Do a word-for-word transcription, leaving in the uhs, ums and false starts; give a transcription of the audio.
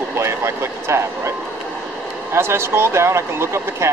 Play if I click the tab, right? As I scroll down, I can look up the cat.